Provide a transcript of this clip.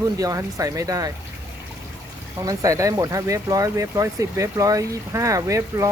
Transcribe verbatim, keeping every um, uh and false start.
รุ่นเดียวฮะที่ใส่ไม่ได้ ตรงนั้นใส่ได้หมดฮะเวฟร้อยเวฟร้อยสิบเวฟร้อยยี่ห้าเวฟร้อย